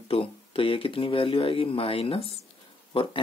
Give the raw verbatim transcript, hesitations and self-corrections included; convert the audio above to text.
To, तो ये कितनी वैल्यू आएगी माइनस और।